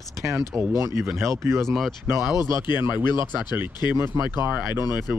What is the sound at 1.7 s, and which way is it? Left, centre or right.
Speech, centre.